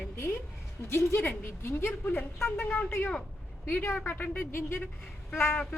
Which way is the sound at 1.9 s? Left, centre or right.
Left.